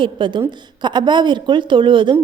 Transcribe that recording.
கேட்பதும் கஅபாவிற்குள் தொழுவதும்.